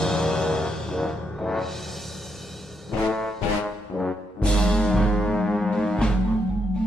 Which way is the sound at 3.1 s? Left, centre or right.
Centre.